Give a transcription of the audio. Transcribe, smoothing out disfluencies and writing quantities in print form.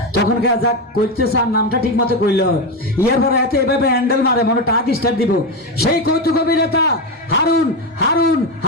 তখন যা করছে স্যার নামটা ঠিক মতো কইল, ইয়ার পরে এত এভাবে হ্যান্ডেল মারে মনে টাক স্টার্ট দিব। সেই কৌতুক অভিনেতা হারুন হারুন।